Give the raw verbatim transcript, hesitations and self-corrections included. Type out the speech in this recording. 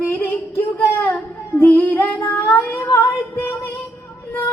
ഇരിക്കുക ധീരനായി വാഴ്ത്തി നീ.